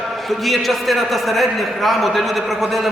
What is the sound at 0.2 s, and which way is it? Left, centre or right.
A man's voice, centre.